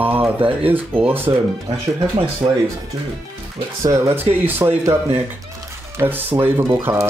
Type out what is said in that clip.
Oh, that is awesome. I should have my sleeves. I do. Let's get you sleeved up, Nick. That's sleevable card.